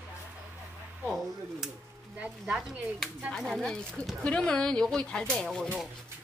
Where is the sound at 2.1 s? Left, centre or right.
Centre.